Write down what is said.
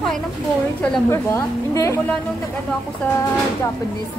Kain ng porridge, alam mo ba? Hindi. Simula nung nag-ano ako sa Japanese.